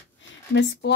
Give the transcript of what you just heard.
Miss.